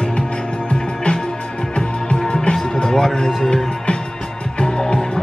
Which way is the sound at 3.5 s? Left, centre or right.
Left.